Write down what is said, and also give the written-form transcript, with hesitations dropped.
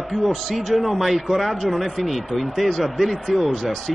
Più ossigeno, ma il coraggio non è finito. Intesa deliziosa, si